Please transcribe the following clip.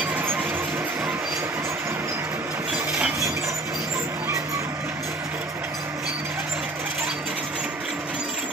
(no speech)